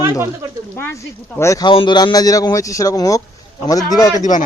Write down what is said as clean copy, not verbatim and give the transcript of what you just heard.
ওরাই খাওয়ান রান্না যেরকম হয়েছে সেরকম হোক, আমাদের দিবা ওকে দিবা না।